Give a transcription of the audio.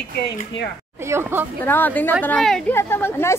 Came here. Tanawa, tingnan, tanawa. Partner, diha ta mag Nice.